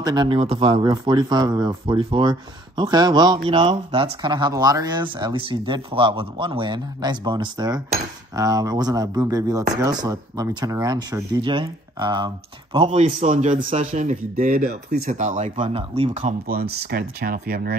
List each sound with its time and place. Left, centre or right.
0.0 s a man's voice: centre; by 17.7 s right